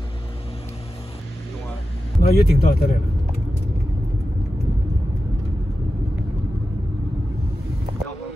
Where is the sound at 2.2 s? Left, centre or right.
Left.